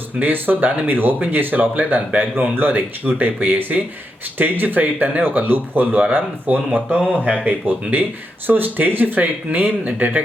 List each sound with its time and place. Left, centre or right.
0.2 s speech: right